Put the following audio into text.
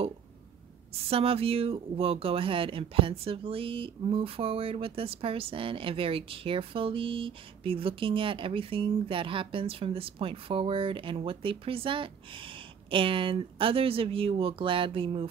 Some of you will go ahead and pensively move forward with this person and very carefully be looking at everything that happens from this point forward and what they present. And others of you will gladly move